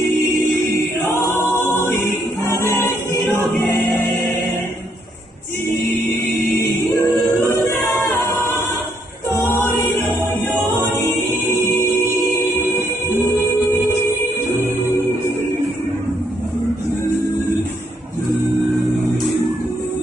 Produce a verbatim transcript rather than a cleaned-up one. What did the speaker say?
白い風広げ、自由な鳥のように。